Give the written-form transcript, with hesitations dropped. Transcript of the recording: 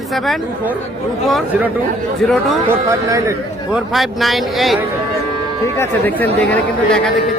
724 02 02 4598। 4598। ঠিক আছে, দেখছেন যেখানে কিন্তু দেখা দেখি।